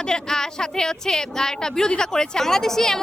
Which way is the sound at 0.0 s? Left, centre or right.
Centre.